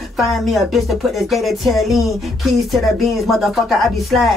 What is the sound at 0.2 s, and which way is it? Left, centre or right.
Speech, centre.